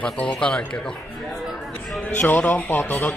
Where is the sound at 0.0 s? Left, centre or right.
Centre.